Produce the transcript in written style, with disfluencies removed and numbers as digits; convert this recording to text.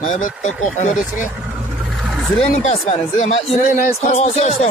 Mana bitta o'qib ko'rasizmi? Зрение past mani, зрение. Man Зрение ngiz past 46 yoshdaman.